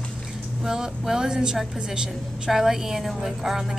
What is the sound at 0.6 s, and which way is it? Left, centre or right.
A woman's voice, centre.